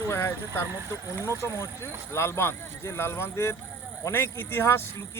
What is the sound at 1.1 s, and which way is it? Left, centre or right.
Speech, right.